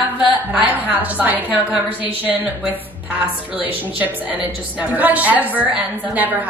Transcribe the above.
I've had the body count conversation with past relationships and it just never ever ends up. Never.